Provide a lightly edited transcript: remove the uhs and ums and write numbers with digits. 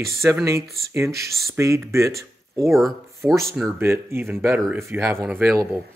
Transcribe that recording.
A 7/8 inch spade bit or Forstner bit, even better if you have one available.